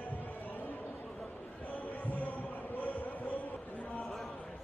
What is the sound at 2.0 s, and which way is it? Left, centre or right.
Heart sounds, left.